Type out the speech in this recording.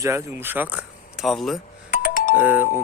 Güzel, yumuşak, tavlı.